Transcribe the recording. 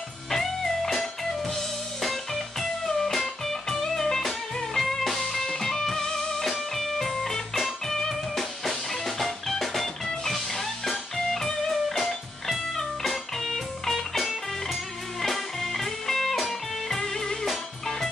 (no speech)